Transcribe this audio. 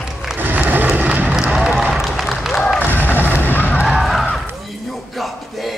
The new captain.